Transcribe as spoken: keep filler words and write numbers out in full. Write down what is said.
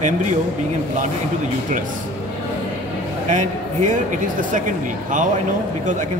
Embryo being implanted into the uterus. And here it is the second week. How I know? Because I can